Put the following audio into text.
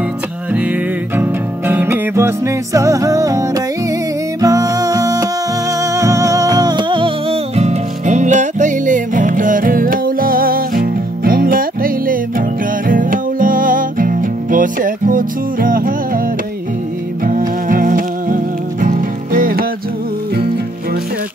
छरे तिमी बस्ने सहरैमा। हुम्ला कहिले मोटर आउला, हुम्ला कहिले मोटर आउला, बसेको छु रहरैमा। ए हजुर। बसेको।